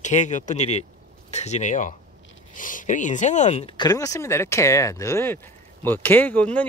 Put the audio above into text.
계획이 없던 일이 터지네요. 인생은 그런 것 같습니다. 이렇게 늘 뭐 계획 없는.